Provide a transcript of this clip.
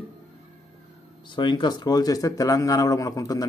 So ఇంకా scroll చేస్తే తెలంగాణ కూడా మనకు ఉంటుందండి.